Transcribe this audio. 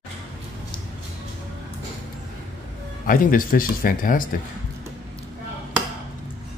I think this fish is fantastic.